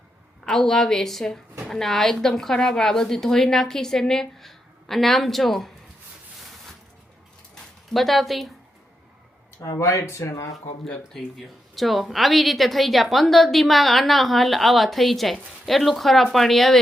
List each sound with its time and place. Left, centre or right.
0.4 s a woman's voice: centre
7.5 s a sound: centre
9.7 s speech: left
11.1 s a woman's voice: centre